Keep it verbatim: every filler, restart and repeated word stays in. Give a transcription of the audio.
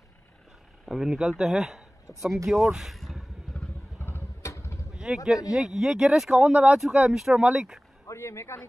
अभी निकलते हैं चकसम की ओर। ये ये ये गैरेज का ओनर आ चुका है, मिस्टर मालिक। और ये मैकेनिक।